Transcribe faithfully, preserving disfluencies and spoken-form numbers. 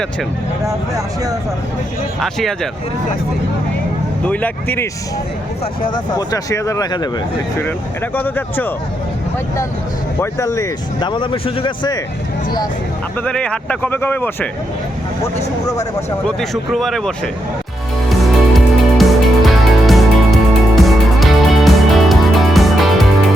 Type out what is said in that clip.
যাচ্ছেন? এটা আছে আশি হাজার। আশি হাজার, দুই লাখ তিরিশ, পঁচাশি হাজার। পঁচাশি হাজার রাখা যাবে। এটা কত যাচ্ছ? পঁয়তাল্লিশ। দামাদামির সুযোগ আছে? আপনাদের এই হাটটা কবে কবে বসে? প্রতি শুক্রবারে বসে। প্রতি শুক্রবারে বসে।